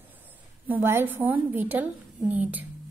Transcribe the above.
Mobile phone vital need.